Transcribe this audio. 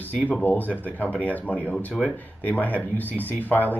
Receivables if the company has money owed to it. They might have UCC filings.